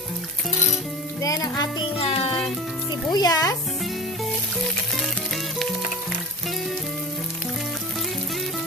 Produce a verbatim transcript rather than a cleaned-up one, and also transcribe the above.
Then, ang ating uh, sibuyas.